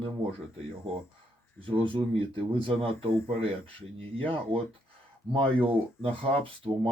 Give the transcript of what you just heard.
Не можете його зрозуміти. Ви занадто упереджені. Я от маю нахабство.